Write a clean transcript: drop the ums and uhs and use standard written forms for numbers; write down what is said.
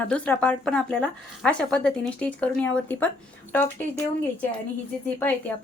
दुसरा पार्ट पण आपल्याला अशा पद्धतीने स्टिच करून यावरती पण टॉप स्टिच देऊन घ्यायची आहे आणि ही जी झीप आहे ती.